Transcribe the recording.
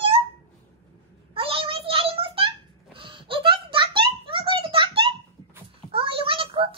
Oh yeah, you want to see Daddy Musta? Is that the doctor? You want to go to the doctor? Oh, you want a cookie?